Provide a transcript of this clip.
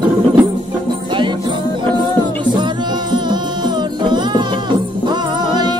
তাই সকল স্মরণ।